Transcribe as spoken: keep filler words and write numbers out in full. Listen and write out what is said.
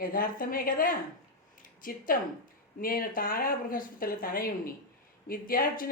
యథార్థమే కదా? చిత్తం, నేను తారా బృహస్పతుల తనయుణ్ణి. విద్యార్జున.